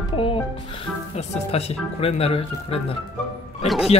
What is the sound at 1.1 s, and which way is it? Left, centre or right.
Speech, left.